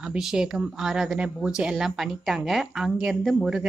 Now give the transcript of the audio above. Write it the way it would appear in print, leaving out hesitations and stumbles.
அபிஷேகம், ஆராதனை, பூஜை எல்லாம் பண்ணிட்டாங்க. அங்கேருந்து முருகர்.